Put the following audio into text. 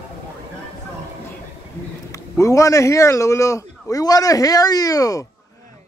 We want to hear, Lulu. We want to hear you.